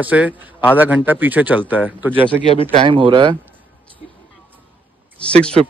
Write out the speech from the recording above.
से आधा घंटा पीछे चलता है। तो जैसे कि अभी टाइम हो रहा है 6:50।